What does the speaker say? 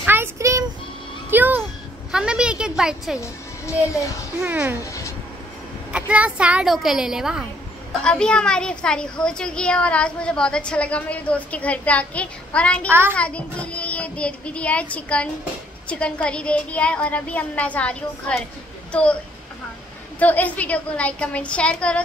Ice cream क्यों? हमें भी एक एक बाइट चाहिए। ले ले। इतना सैड होके ले ले वाह। तो अभी हमारी इफ्तारी हो चुकी है और आज मुझे बहुत अच्छा लगा मेरे दोस्त के घर पे आके। और आंटी ने 7 दिन के लिए ये दे भी दिया है, चिकन करी दे दिया है। और अभी मैं जा रही हूँ घर। तो हाँ, तो इस वीडियो को like comment share करो।